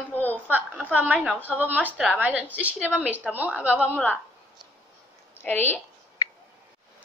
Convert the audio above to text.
Não falar mais não, só vou mostrar. Mas antes se inscreva mesmo, tá bom? Agora vamos lá. Peraí.